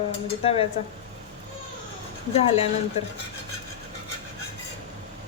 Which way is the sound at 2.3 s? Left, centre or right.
Centre.